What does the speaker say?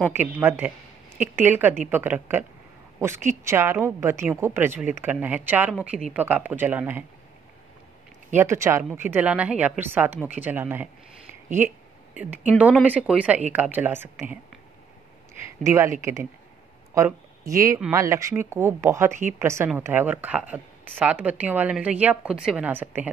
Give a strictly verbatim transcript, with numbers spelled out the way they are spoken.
के मध्य एक तेल का दीपक रखकर उसकी चारों बत्तियों को प्रज्वलित करना है। चार मुखी दीपक आपको जलाना है, या तो चार मुखी जलाना है या फिर सात मुखी जलाना है। ये इन दोनों में से कोई सा एक आप जला सकते हैं दिवाली के दिन। और ये माँ लक्ष्मी को बहुत ही प्रसन्न होता है। अगर सात बत्तियों वाला मिल जाए, ये आप खुद से बना सकते हैं।